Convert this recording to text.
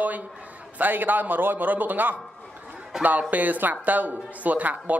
100 ស្អីក៏ដោយ 100 100 មុខទាំងអស់។ ដល់ពេលស្លាប់ទៅ សួរថាបុ